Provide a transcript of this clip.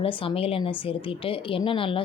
சமையல் எண்ணெய் சேர்த்திட்டு எண்ணெய் நல்லா.